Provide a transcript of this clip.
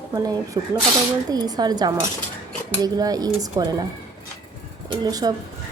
মানে শুকনো কাপড় বলতে ইসার জামা, যেগুলো ইউজ করে না, এগুলো সব।